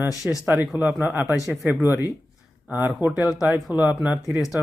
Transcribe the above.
শেষ তারিখ হলো আপনার 28শে ফেব্রুয়ারি। আর হোটেল টাইপ হলো আপনার 3 স্টার।